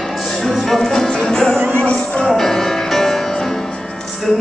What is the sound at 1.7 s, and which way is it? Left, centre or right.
Music, left.